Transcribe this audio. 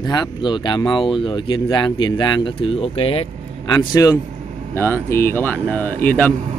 Tháp rồi Cà Mau rồi Kiên Giang, Tiền Giang các thứ ok hết. An Sương. Đó thì các bạn yên tâm.